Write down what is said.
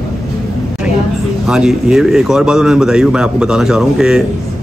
हाँ जी, ये एक और बात उन्होंने बताई, मैं आपको बताना चाह रहा हूँ कि।